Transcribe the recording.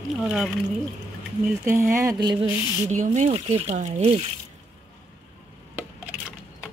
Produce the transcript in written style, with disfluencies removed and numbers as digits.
और अब मिलते हैं अगले वीडियो में। Okay, bye.